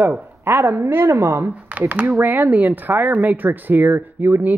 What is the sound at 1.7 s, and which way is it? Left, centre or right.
Speech, right.